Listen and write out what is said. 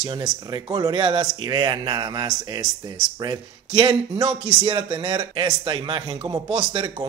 Recoloreadas y vean nada más este spread. ¿Quién no quisiera tener esta imagen como póster?